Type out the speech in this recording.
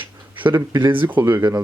Şöyle bir bilezik oluyor genelde.